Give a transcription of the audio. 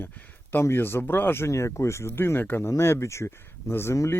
Там є зображення якоїсь людини, яка на небі чи на землі.